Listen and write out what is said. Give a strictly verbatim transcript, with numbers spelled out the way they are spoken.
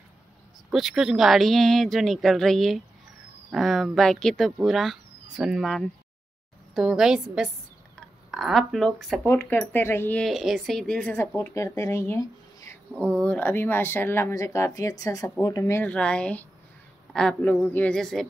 कुछ कुछ गाड़ियाँ हैं जो निकल रही है, बाकी तो पूरा सुनसान। तो गाइस बस आप लोग सपोर्ट करते रहिए, ऐसे ही दिल से सपोर्ट करते रहिए। और अभी माशाल्लाह मुझे काफ़ी अच्छा सपोर्ट मिल रहा है आप लोगों की वजह से।